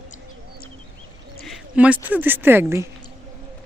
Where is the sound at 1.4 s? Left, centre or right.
Centre.